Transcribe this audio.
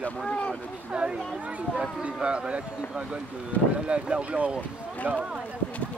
La moins sur la note finale, là tu dégringoles de. Là.